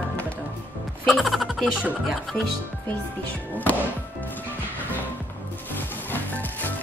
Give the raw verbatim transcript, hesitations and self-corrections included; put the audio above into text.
Ano ba to? Face tissue. Yeah, face, face tissue.